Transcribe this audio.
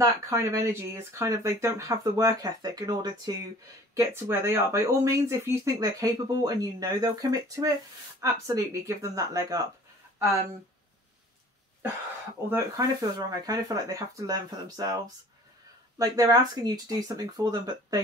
That kind of energy is kind of, they don't have the work ethic in order to get to where they are. By all means, if you think they're capable and you know they'll commit to it, absolutely give them that leg up. Although it kind of feels wrong, I kind of feel like they have to learn for themselves. Like they're asking you to do something for them, but they